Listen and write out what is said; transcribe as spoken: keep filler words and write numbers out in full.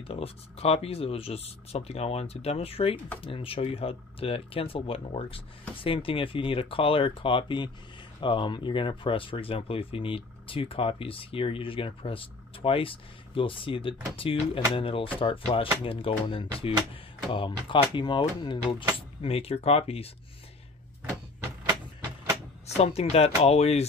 Those copies. It was just something I wanted to demonstrate and show you how the cancel button works. Same thing if you need a color copy, um, you're gonna press, for example, if you need two copies here, you're just gonna press twice. You'll see the two, and then it'll start flashing and going into um, copy mode, and it'll just make your copies. Something that always